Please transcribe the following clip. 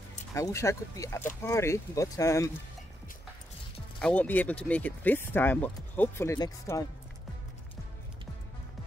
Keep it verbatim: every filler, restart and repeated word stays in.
I wish I could be at the party, but um, I won't be able to make it this time, but hopefully next time.